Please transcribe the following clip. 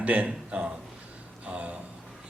된.